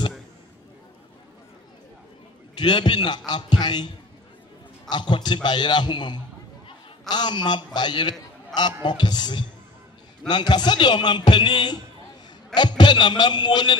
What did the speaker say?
Dua bi na apan akɔte bayerɛ ahoma mu ama bayerɛ abɔ kɛse. Na nka sɛdeɛ ɔmampanin ɛpɛ n'amammuo ne.